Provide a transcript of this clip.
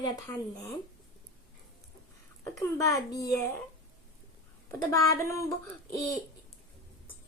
Ve pembe. Bakın Barbie'ye. Bu da Barbie'nin bu.